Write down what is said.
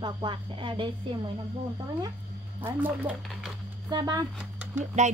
Và quạt sẽ là DC 15V các bác nhé. Đấy, một bộ Japan đầy.